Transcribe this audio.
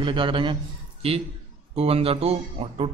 के लिए क्या करेंगे कि 2 1 जा 2 और 2।